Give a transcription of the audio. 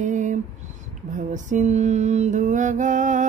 भव सिंधु अगाध।